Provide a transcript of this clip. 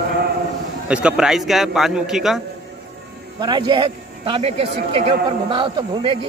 इसका प्राइस क्या है पांच मुखी का? प्राइस ये है, तांबे के सिक्के के ऊपर घुमाओ तो घूमेगी।